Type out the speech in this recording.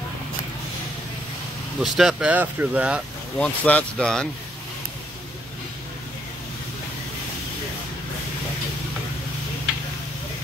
The step after that, once that's done,